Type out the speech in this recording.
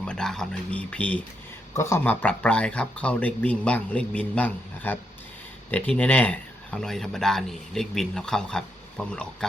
รมดาฮานอย VIP ก็เข้ามาปรับปลายครับ เข้าเลขวิ่งบ้างเลขบินบ้างนะครับ แต่ที่แน่ๆฮานอยธรรมดานี่เลขบินเราเข้าครับ เพราะมันออก